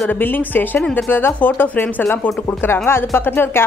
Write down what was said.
ஒரு billing station. இந்த இடத்துல தான் ஃபோட்டோ ஃப்ரேம்ஸ் எல்லாம் போட்டு கொடுக்குறாங்க. அது பக்கத்தில் ஒரு.